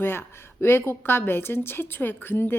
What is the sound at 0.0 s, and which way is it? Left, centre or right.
A woman's voice, left.